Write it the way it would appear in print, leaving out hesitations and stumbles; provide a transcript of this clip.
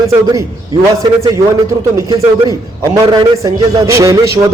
चौधरी, युवा सेनेचे युवा नेतृत्व निखिल चौधरी, अमर राणे, संजय जाधव, शैलेश.